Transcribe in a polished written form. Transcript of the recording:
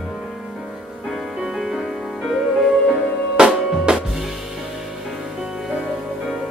(no speech)